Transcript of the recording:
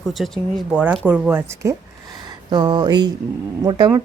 কুচো চিংড়ির বড়া করব আজকে। তো এই মোটামুটি।